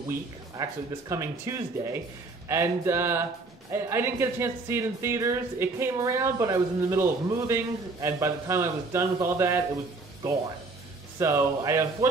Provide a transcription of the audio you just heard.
Week, actually this coming Tuesday, and I didn't get a chance to see it in theaters. It came around, but I was in the middle of moving, and by the time I was done with all that, it was gone. So I unfortunately